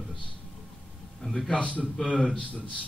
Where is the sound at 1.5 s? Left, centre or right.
Left.